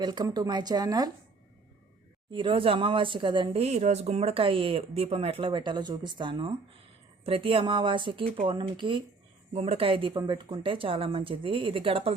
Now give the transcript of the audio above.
Welcome to my channel. ఈరోజు అమావాస్య కదండి. ఈరోజు గుమ్మడికాయ దీపం ఎట్లా పెట్టాలో చూపిస్తాను. ప్రతి అమావాస్యకి పౌర్ణమికి గుమ్మడికాయ దీపం పెట్టుకుంటే చాలా మంచిది. ఇది గడపల.